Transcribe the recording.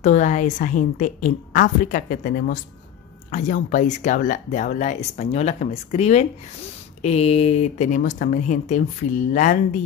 Toda esa gente en África, que tenemos allá un país que habla de habla española, que me escriben. Tenemos también gente en Finlandia.